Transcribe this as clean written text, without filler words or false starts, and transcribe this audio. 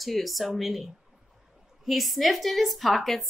Too, so many. He sniffed in his pockets.